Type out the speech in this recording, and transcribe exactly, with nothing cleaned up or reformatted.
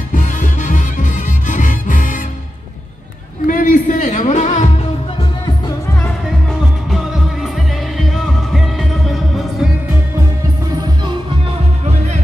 Me dicen enamorado, pero de esto nada tengo. Todos me dicen el negro, el negro, pero por suerte, por el peso de tu mano, no me